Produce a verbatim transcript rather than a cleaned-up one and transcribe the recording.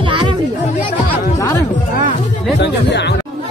जा रहे हो?